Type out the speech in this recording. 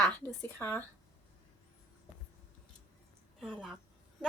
ดูสิคะ น่ารัก